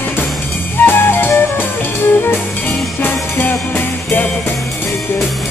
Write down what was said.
She says, Kathleen, Kathleen, make it.